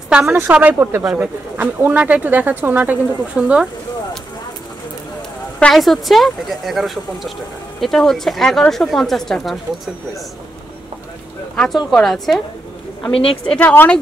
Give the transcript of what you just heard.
তার মানে সবাই পরতে পারবে। আমি ওড়নাটা একটু দেখাচ্ছি, ওড়নাটা কিন্তু খুব সুন্দর। প্রাইস হচ্ছে এটা 1150 টাকা। এটা হচ্ছে 1150 টাকা, হোলসেল প্রাইস। আঁচল করা আছে। আমি নেক্সট, এটা অনেক।